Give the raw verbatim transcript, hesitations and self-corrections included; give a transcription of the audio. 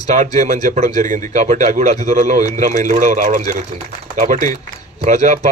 Start చేయమని చెప్పడం జరిగింది. కాబట్టి అవి కూడా అతి త్వరలో ఇందిరమ్మ ఇండ్లు కూడా రావడం జరుగుతుంది. కాబట్టి ప్రజా.